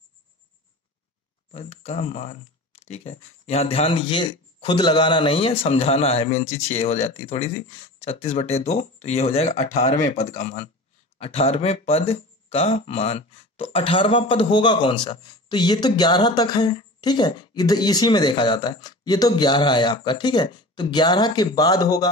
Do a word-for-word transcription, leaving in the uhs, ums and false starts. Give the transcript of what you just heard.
पद का मान, ठीक है। यहाँ ध्यान ये खुद लगाना नहीं है, समझाना है, मेन चीज ये हो जाती है थोड़ी सी। छत्तीस बटे दो, तो ये हो जाएगा अठारहवें पद का मान, अठारहवें पद का मान। तो अठारहवां पद होगा कौन सा, तो ये तो ग्यारह तक है, ठीक है, इधर इसी में देखा जाता है, ये तो ग्यारह है आपका, ठीक है, तो ग्यारह के बाद होगा।